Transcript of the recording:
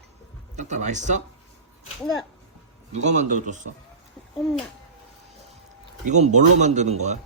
따따 맛있어? 네. 누가 만들어줬어? 엄마. 이건 뭘로 만드는 거야?